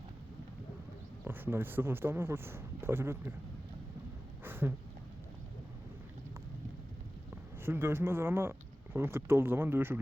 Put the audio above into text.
Bak şunlar ikisi koçtu ama koç takip etmiyor. Şimdi dövüşmezler ama koyun kıtlı olduğu zaman dövüşürler.